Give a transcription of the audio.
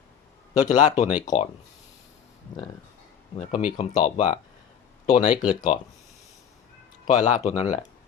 เราจะละตัวไหนก่อน นะก็มีคำตอบว่า ตัวไหนเกิดก่อน ก็ละตัวนั้นแหละ